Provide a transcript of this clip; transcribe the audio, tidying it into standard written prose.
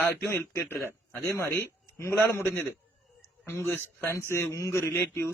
யார்கிட்டயும் ஹெல்ப் கேட்டிருக்கேன். அதே மாதிரி உங்களால முடிஞ்சது உங்க ஃப்ரெண்ட்ஸ், உங்க ரிலேட்டிவ்ஸ்.